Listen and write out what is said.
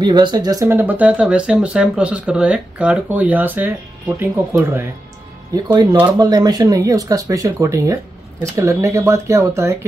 अभी वैसे जैसे मैंने बताया था वैसे हम सेम प्रोसेस कर रहे हैं। कार्ड को यहाँ से कोटिंग को खोल रहे हैं। ये कोई नॉर्मल लेमिनेशन नहीं है, उसका स्पेशल कोटिंग है। इसके लगने के बाद क्या होता है कि